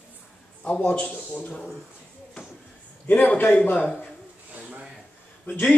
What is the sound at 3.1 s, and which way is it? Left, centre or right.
Speech, left.